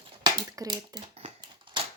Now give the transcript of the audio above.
Відкрити.